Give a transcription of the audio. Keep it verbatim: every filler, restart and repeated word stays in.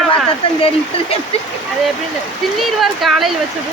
பார்த்தா தான் தெரியும். அது எப்படின்னு திண்ணீர்வார் காலையில் வச்சது.